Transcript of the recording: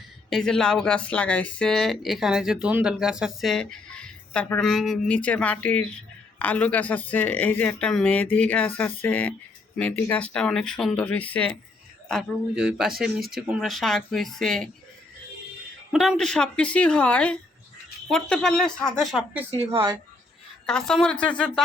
এই যে লাউ গাছ লাগাইছে, এখানে যে ধুন্দল গাছ আছে, তারপরে নিচে মাটির আলু গাছ আছে, এই যে একটা মেহেদি গাছ আছে, মেহেদি গাছটা অনেক সুন্দর হয়েছে। তারপর ওই যে ওই পাশে মিষ্টি কুমড়া শাক হয়েছে। মোটামুটি সব কিছুই হয়, করতে পারলে ছাদে সব কিছুই হয়। কাঁচামরিচের যে।